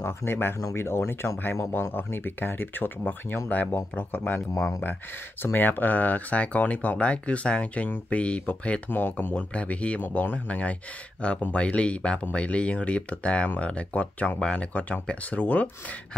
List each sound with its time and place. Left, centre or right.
0.0 s speech: left
3.7 s speech: left
4.6 s speech: left
5.4 s speech: left
10.0 s speech: left